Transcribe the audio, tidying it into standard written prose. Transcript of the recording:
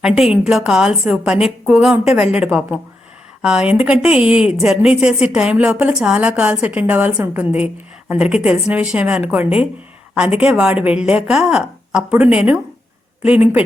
అంటే ఇంట్లో కాల్స్ పని ఎక్కువగా ఉంటే వెళ్ళాడు పాపం. ఎందుకంటే ఈ జర్నీ చేసే టైం లోపల చాలా కాల్స్ అటెండ్ అవ్వాల్సి ఉంటుంది, అందరికీ తెలిసిన విషయమే అనుకోండి. అందుకే వాడు వెళ్ళాక అప్పుడు నేను క్లీనింగ్.